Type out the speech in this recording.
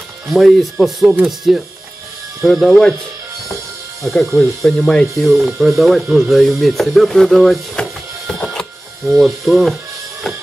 Мои способности продавать, а как вы понимаете, продавать нужно и уметь себя продавать, вот, то.